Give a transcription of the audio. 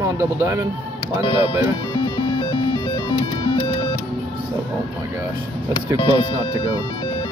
On, double diamond. Line it up, baby. So, oh my gosh. That's too close not to go.